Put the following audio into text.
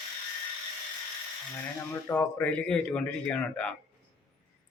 അങ്ങനെ നമ്മൾ top rail കയറ്റിക്കൊണ്ടിരിക്കുകയാണ് കേട്ടോ.